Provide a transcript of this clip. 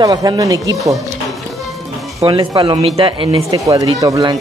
Trabajando en equipo. Ponles palomita en este cuadrito blanco.